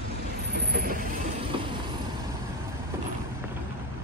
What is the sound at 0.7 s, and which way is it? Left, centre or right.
Vehicle, right.